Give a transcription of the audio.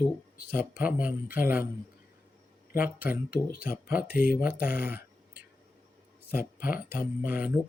Sabbamaṅgalaṃ, rakkhantu sabbadevatā, sabbadhammānubhāvena.